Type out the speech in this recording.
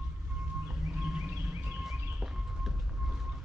(no speech)